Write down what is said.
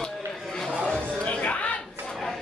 Gigant!